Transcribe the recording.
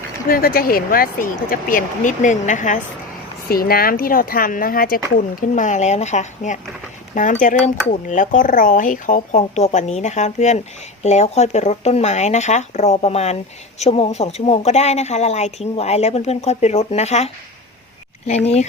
เพื่อนก็จะเห็นว่าสีเขาจะเปลี่ยนนิดนึงนะคะ สีน้ำที่เราทำนะคะ จะขุ่นขึ้นมาแล้วนะคะ เนี่ย น้ำจะเริ่มขุ่นแล้วก็รอให้เขาพองตัวกว่านี้นะคะ เพื่อนแล้วค่อยไปรดต้นไม้นะคะ รอประมาณชั่วโมง2ชั่วโมงก็ได้นะคะ ละลายทิ้งไว้แล้วเพื่อนๆค่อยไปรดนะคะ และนี่